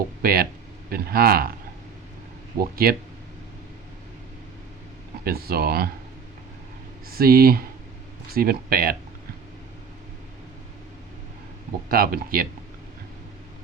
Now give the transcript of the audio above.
วก8เป็น5บวก7เป็น2 4 4เป็น8บวก9เป็น7